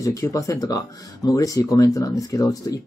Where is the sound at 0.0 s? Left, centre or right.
Centre.